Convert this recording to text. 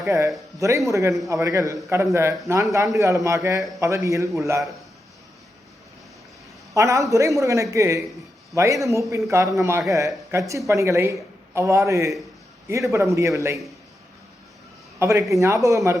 துரைமுருகன் அவர்கள் கடந்த 4 ஆண்டு காலமாக பதவியில் உள்ளார். ஆனால் துரைமுருகனுக்கு வயது மூப்பின் காரணமாக கட்சி பணிகளை அவ்வாறு ஈடுபட முடியவில்லை. அவருக்கு ஞாபக மறதி.